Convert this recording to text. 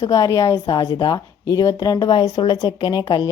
വയസ്സുകാരിയായ സാജിദ 22 വയസ്സുള്ള ചെക്കനെ.